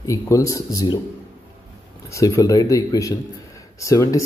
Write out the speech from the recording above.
equals 0. So if I write the equation, 76